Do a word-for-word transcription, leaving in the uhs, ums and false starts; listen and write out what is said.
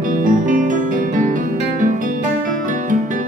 (no speech)